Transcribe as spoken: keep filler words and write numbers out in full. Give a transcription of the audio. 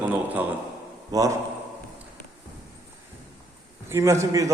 Qonaq otağı var. Qiyməti bir